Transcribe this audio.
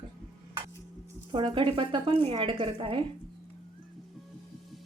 थोडा कढीपत्ता पण मी ॲड करत आहे.